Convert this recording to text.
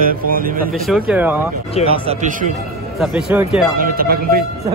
Pendant les Ça fait chaud au cœur, hein. Non, ça fait chaud. Ça fait chaud au cœur. Non mais t'as pas compris.